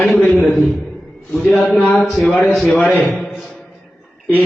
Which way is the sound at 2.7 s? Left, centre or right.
Left.